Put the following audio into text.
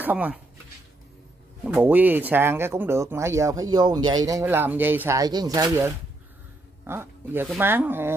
Không à, nó bụi sàn cái cũng được mà giờ phải vô vậy đây, phải làm vậy xài chứ làm sao giờ. Đó, giờ cái máng.